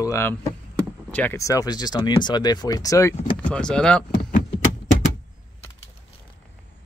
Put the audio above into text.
Jack itself is just on the inside there for you too. Close that up.